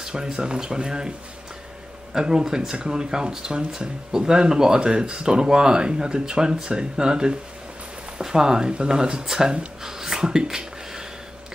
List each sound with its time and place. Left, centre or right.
0.0 s speech: right
2.1 s speech: centre
9.8 s a sound: centre